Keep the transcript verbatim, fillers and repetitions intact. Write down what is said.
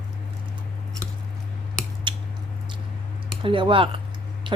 เขาเรียกว่า